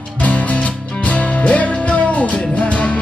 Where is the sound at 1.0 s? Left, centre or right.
Left.